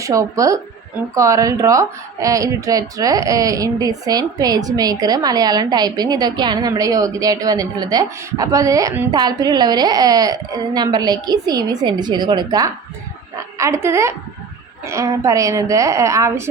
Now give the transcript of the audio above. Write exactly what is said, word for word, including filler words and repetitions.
Photoshop, Corel Draw, Illustrator, InDesign, Page Maker, Malayalam typing, ഇതൊക്കെയാണ് നമ്മുടെ യോഗ്യതയായിട്ട് വന്നിട്ടുള്ളത്. അപ്പോൾ അത് താല്പര്യമുള്ളവർ നമ്പറിലേക്ക് C V send ചെയ്ത് കൊടുക്കുക. അടുത്തത് പറയുന്നത് ആവശ്യം.